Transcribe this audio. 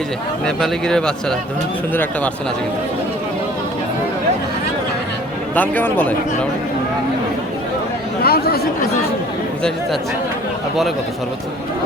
এই যে নেপালি গিরের বাচ্চারা, ধরুন সুন্দর একটা পার্সেন্ট আছে কিন্তু। দাম কেমন বলে মোটামুটি? 85 চাচ্ছে। আর বলে কত সর্বোচ্চ?